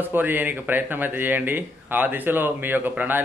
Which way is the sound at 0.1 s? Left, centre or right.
Right.